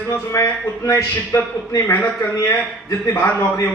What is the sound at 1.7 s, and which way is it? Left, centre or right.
A man's voice, left.